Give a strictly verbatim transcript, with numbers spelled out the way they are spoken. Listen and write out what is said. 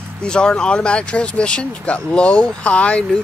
These are an automatic transmission. You've got low, high, neutral.